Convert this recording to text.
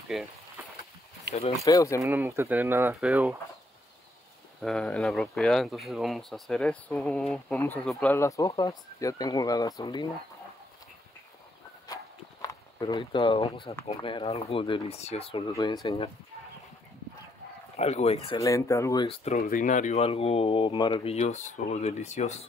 Que se ven feos y a mí no me gusta tener nada feo en la propiedad. Entonces vamos a hacer eso, vamos a soplar las hojas. Ya tengo la gasolina, pero ahorita vamos a comer algo delicioso. Les voy a enseñar algo excelente, algo extraordinario, algo maravilloso, delicioso.